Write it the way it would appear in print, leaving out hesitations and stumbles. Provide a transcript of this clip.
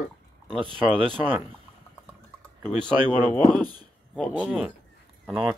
Let's try this one. Did we say what it was? What was it? An